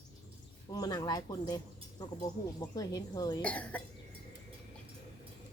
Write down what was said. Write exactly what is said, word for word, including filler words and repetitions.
มันมานั่งหลายคนเด้เราก็บ่ฮู้บ่เคยเห็นเฮย